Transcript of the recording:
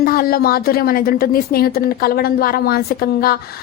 మాధుర్యం అనేది ఉంటుంది. స్నేహితులను కలవడం ద్వారా మానసికంగా